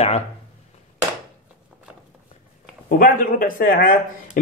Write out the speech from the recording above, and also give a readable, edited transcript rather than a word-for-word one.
وبعد الربع ساعة.